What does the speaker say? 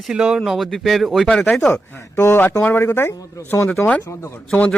ছিল নবদ্বীপের ওই পারে, তাই তো? তো আর তোমার বাড়ি কোথায়? সমুদ্র। তোমার সমুদ্র।